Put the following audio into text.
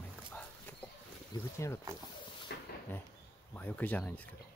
結構入り口にあるとね、魔除けじゃないんですけど。